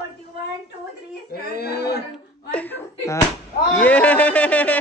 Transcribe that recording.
1 2 3 start. हाँ। ये।